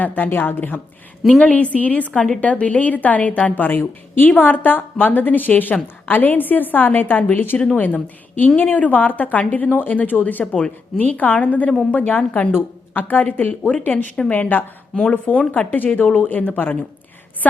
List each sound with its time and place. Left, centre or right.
0.0 s a woman's voice: left
13.5 s a woman's voice: left
15.1 s a woman's voice: left